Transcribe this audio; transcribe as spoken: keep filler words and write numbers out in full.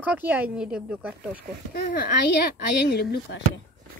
Как я не люблю картошку. Ага, а я, а я не люблю каши.